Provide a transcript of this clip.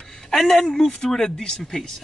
And then move through it at a decent pace.